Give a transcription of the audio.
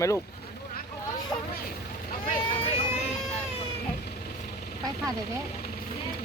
ไหมลูก ไปค่ะเด็ก